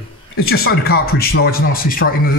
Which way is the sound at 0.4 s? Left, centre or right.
Left.